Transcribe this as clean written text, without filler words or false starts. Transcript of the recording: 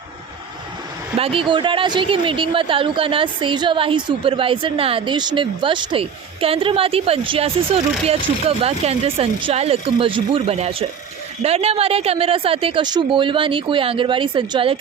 બાકી ગોટાળા છે કે મીટિંગમાં તાલુકાના સેજાવાહી સુપરવાઇઝરના આદેશને વશ થઈ કેન્દ્રમાંથી 8500 રૂપિયા ચૂકવવા કેન્દ્ર સંચાલક મજબૂર બન્યા છે. ડરના માર્યા કેમેરા સાથે કશું બોલવાની કોઈ આંગણવાડી સંચાલક.